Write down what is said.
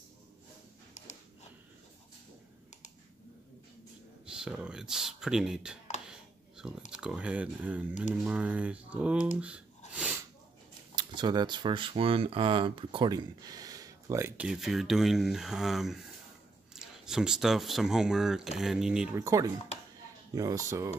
So it's pretty neat. So let's go ahead and minimize those. So that's first one, recording. Like if you're doing some stuff, some homework, and you need recording, you know, so.